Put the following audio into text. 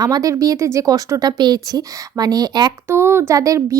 আমাদের বিয়েতে যে কষ্টটা পেয়েছি, মানে এক তো যাদের বিয়ে।